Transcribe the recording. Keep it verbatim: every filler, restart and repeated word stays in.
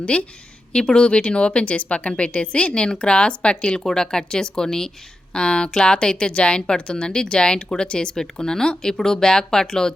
ఇప్పుడు వీటిని ఓపెన్ చేసి పక్కన పెట్టేసి నేను క్రాస్ పట్టీలు కూడా కట్ చేసుకొని క్లాత్ అయితే జాయింట్ పడుతుందండి, జాయింట్ కూడా చేసి పెట్టుకున్నాను. ఇప్పుడు బ్యాక్ పార్ట్లో.